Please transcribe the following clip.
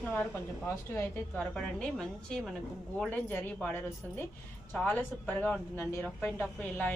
వారు కొంచెం పాజిటివ్ అయితే త్వరపడండి. మంచి మనకు గోల్డెన్ జరీ బార్డర్ వస్తుంది, చాలా సూపర్గా ఉంటుందండి. Rough and tough ఎలా.